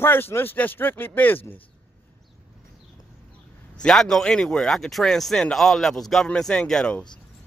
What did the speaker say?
personal. It's just strictly business. See, I can go anywhere. I can transcend to all levels, governments and ghettos.